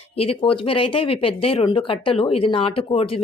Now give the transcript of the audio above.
ఇది కొత్తిమీర అయితే ఇవి పెద్ద 2 కట్టలు. ఇది నాటు.